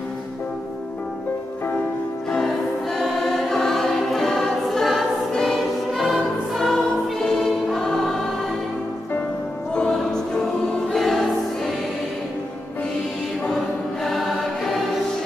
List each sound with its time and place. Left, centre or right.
2.3 s choir: centre
9.8 s music: centre
14.0 s choir: centre